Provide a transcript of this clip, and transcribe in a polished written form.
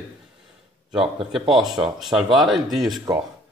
Perché posso salvare il disco.